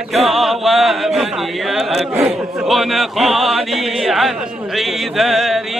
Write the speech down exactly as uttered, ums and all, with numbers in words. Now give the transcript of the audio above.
ومن يكون خالعا عذاري.